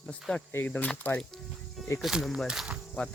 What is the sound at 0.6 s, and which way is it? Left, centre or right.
Speech, left.